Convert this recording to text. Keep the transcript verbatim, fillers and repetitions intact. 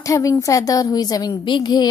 Having feather, who is having big hair.